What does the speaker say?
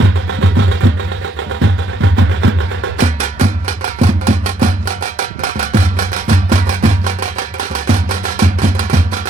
(no speech)